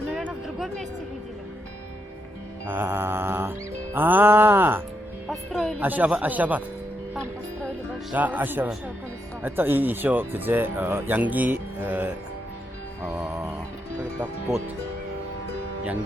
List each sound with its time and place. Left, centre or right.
0.4 s a sound: centre
2.6 s mantra: right
3.9 s music: right
5.3 s music: centre
5.8 s speech: right
8.1 s speech: right